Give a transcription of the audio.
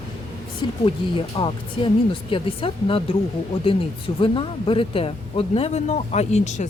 В Сільпо діє акція мінус 50 на другу одиницю вина. Берете одне вино, а інше.